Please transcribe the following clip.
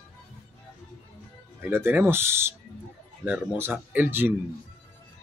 Ahí la tenemos, la hermosa Elgin.